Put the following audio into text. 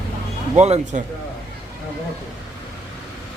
বলেন স্যার। হ্যাঁ।